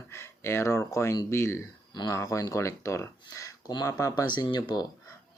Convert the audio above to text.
Error coin bill, mga coin collector. Kung mapapansin nyo po,